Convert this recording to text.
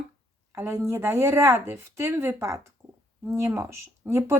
Ale nie daje rady w tym wypadku. Nie może. Nie.